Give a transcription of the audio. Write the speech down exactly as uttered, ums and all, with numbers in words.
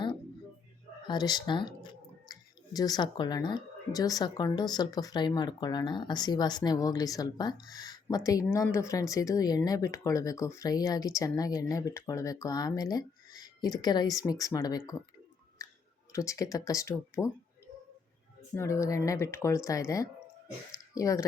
ಅರಿಶಿನ, ಜ್ಯೂಸ್ ಹಾಕ್ಕೊಳ್ಳೋಣ. ಜ್ಯೂಸ್ ಹಾಕ್ಕೊಂಡು ಸ್ವಲ್ಪ ಫ್ರೈ ಮಾಡ್ಕೊಳ್ಳೋಣ, ಹಸಿ ವಾಸನೆ ಹೋಗಲಿ ಸ್ವಲ್ಪ. ಮತ್ತು ಇನ್ನೊಂದು ಫ್ರೆಂಡ್ಸ್, ಇದು ಎಣ್ಣೆ ಬಿಟ್ಕೊಳ್ಬೇಕು, ಫ್ರೈ ಆಗಿ ಚೆನ್ನಾಗಿ ಎಣ್ಣೆ ಬಿಟ್ಕೊಳ್ಬೇಕು. ಆಮೇಲೆ ಇದಕ್ಕೆ ರೈಸ್ ಮಿಕ್ಸ್ ಮಾಡಬೇಕು. ರುಚಿಗೆ ತಕ್ಕಷ್ಟು ಉಪ್ಪು. ನೋಡಿ, ಇವಾಗ ಎಣ್ಣೆ ಬಿಟ್ಕೊಳ್ತಾ ಇದೆ. ಇವಾಗ.